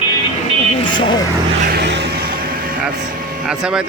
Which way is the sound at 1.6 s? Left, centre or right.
Right.